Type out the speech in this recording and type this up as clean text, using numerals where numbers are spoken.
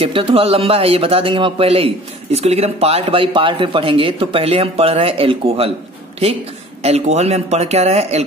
Chapter थोड़ा लंबा है, ये बता देंगे हम आपको पहले ही इसको, लेकिन हम part by part में पढ़ेंगे। तो पहले हम पढ़ रहे हैं एल्कोहल, ठीक। एल्कोहल में हम पढ़ क्या रहे हैं?